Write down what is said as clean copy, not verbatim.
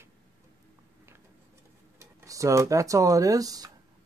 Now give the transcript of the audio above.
So that's all it is.